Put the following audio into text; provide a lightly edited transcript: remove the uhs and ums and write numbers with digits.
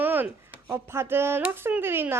받은 학생들이나.